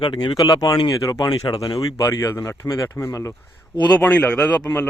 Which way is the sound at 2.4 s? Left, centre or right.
Left.